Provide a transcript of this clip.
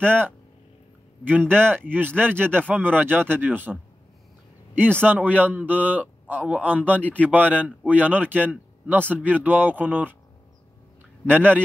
Günde yüzlerce defa müracaat ediyorsun. İnsan uyandığı andan itibaren uyanırken nasıl bir dua okunur? Neler